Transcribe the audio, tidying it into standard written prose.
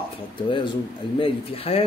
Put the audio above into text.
التوازن المالي في حياتك.